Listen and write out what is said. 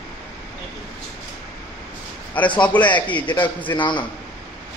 আরে সবগুলো একই, যেটা খুশি নাও না।